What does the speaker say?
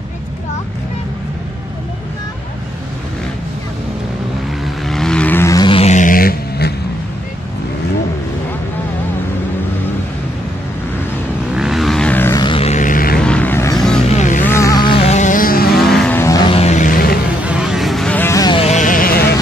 Mit Krake.